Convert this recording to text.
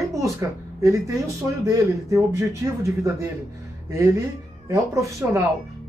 Em busca. Ele tem o sonho dele, ele tem o objetivo de vida dele. Ele é um profissional.